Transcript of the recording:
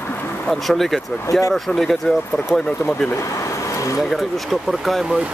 Ant šaligatvio, gero šaligatvio parkuojami automobiliai. Negerai. Lietuviško parkavimo.